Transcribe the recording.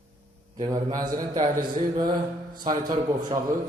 Deməli, mənzilin dəhlizi və sanitar qovşağı.